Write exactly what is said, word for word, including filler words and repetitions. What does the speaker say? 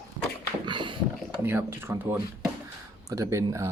นี่ครับชุด control ก็จะเป็น